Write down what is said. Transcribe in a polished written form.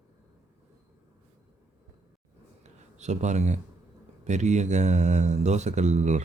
So பாருங்கள், பெரிய தோசைக்கல்.